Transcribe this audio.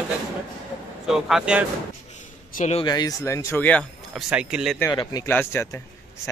Lunch में। सो खाते हैं। चलो गाइस लंच हो गया, अब साइकिल लेते हैं और अपनी क्लास जाते हैं।